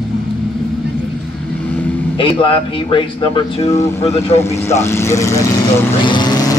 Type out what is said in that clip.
8-lap heat race number 2 for the trophy stock. Getting ready to go green.